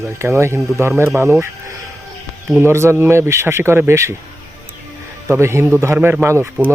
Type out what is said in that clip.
যায়। কেননা হিন্দু ধর্মের মানুষ পুনর্জন্মে বিশ্বাসী করে বেশি, তবে হিন্দু ধর্মের মানুষ।